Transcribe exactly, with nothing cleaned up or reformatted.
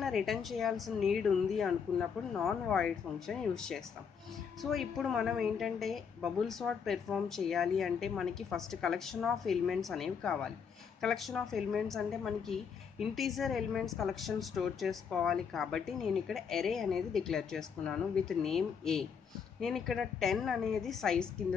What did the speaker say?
Return చేయాల్సిన need ఉంది అనుకున్నప్పుడు non void function use చేస్తాం. సో ఇప్పుడు మనం ఏంటంటే bubble sort perform చేయాలి అంటే మనకి first collection of elements అనేవి కావాలి. Collection of elements అంటే మనకి integer elements collection store చేసుకోవాలి కాబట్టి నేను ఇక్కడ ఎరే అనేది డిక్లేర్ చేసుకున్నాను విత్ నేమ్ ఏ. నేను ఇక్కడ టెన్ అనేది సైజ్ కింద.